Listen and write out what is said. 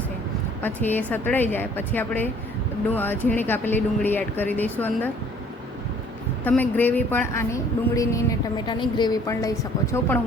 પછી એ સતળાઈ જાય પછી આપણે ઝીણી કાપેલી ડુંગળી એડ કરી દઈશું અંદર. તમે ગ્રેવી પણ આની ડુંગળીની ને ટમેટાની ગ્રેવી પણ લઈ શકો છો, પણ.